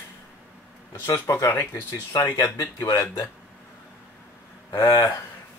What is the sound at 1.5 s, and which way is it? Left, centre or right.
Speech, left.